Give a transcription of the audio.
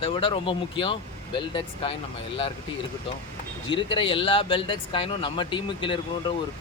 அதை விட ரொம்ப முக்கியம், பெல்டெக்ஸ் காயின் நம்ம எல்லாருக்கிட்டையும் இருக்கட்டும். இருக்கிற எல்லா பெல்டெக்ஸ் காயினும் நம்ம டீமுக்கு கீழே இருக்கணுன்ற ஒரு